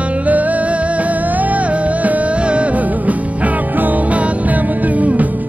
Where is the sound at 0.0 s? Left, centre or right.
Right.